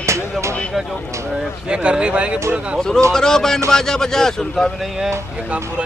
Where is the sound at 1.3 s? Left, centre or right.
Centre.